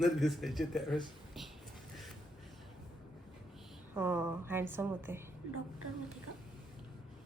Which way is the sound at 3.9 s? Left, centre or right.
Centre.